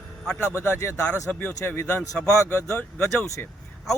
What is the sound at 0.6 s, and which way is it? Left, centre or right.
Speech, left.